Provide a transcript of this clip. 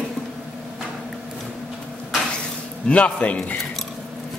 Nothing.